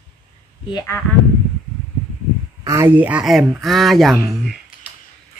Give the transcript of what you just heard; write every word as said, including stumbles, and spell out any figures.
Y A M. A Y A M, ayam.